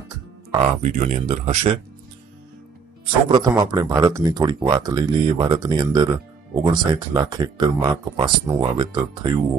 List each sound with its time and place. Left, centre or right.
0.5 s speech: centre
3.3 s speech: centre